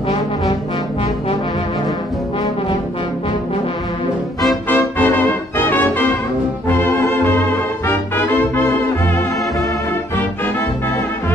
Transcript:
(no speech)